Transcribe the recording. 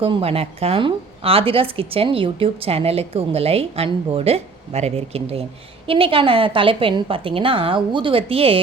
வணக்கம். Aadhira's kitchen YouTube சேனலுக்கு உங்களை அன்போடு வரவேற்கின்றேன். இன்றைக்கான தலைப்பு என்னன்னு பார்த்தீங்கன்னா, ஊதுவத்தியே.